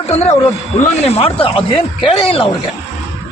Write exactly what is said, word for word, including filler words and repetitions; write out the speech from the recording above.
ಅಂದರೆ ಅವರು ಉಲ್ಲಂಘನೆ ಮಾಡ್ತಾ ಅದೇನು ಕೇರೇ ಇಲ್ಲ ಅವ್ರಿಗೆ.